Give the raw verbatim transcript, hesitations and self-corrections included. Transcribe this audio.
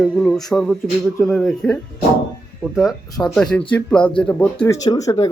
এগুলো সর্বোচ্চ বিবেচনায় রেখে ওটা সাতাশ ইঞ্চি প্লাস যেটা বত্রিশ ছিল সেটা।